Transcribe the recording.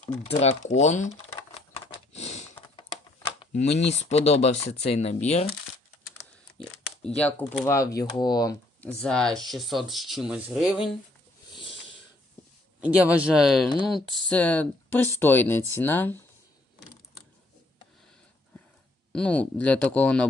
Дракон. Мені сподобався цей набір. Я купував його за 600 з чимось гривень. Я вважаю, ну, це пристойна ціна. Ну, для такого набору.